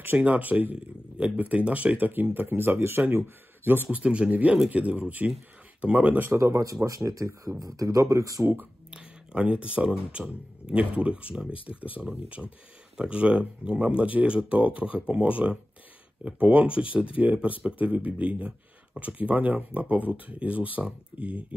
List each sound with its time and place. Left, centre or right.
0.2 s speech: right
4.0 s speech: centre
6.3 s speech: right
7.8 s speech: right
8.9 s speech: right
12.4 s speech: centre
13.0 s speech: right